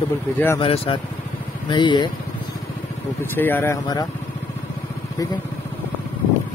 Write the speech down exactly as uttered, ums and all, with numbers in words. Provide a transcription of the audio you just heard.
भेजा हमारे साथ में ही है, वो पीछे ही आ रहा है हमारा, ठीक है।